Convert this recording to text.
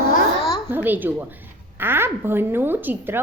હવે જુઓ, આ ભનું ચિત્ર.